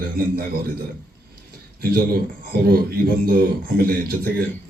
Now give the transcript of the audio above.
ಅನಂತ್ ನಾಗ್ ಅವರಿದ್ದಾರೆ. ನಿಜವಾಗ್ಲೂ ಅವರು ಈ ಒಂದು ಆಮೇಲೆ ಜೊತೆಗೆ.